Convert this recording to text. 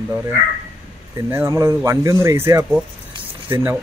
എന്താ പറയുക, പിന്നെ നമ്മൾ വണ്ടി ഒന്ന് റേസ് ചെയ്യാപ്പോൾ പിന്നെ.